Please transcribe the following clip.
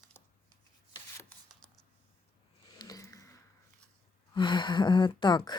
Так.